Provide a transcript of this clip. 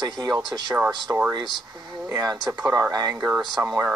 To heal, to share our stories, and to put our anger somewhere.